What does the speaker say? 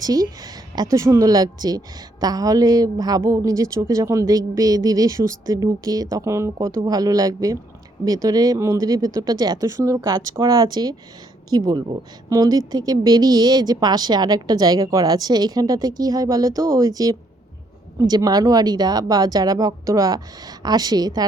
এত সুন্দর লাগছে। তাহলে ভাবো, নিজের চোখে যখন দেখবে ধীরে সুস্থে ঢুকে, তখন কত ভালো লাগবে। ভেতরে মন্দিরের ভেতরটা যে এত সুন্দর কাজ করা আছে, কি বলবো। মন্দির থেকে বেরিয়ে যে পাশে আর একটা জায়গা করা আছে, এখানটাতে কি হয় বলো তো, ওই যে মারোয়ারিরা বা যারা ভক্তরা আসে তারা।